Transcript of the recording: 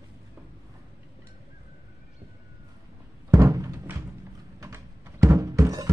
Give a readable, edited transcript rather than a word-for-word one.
(no speech)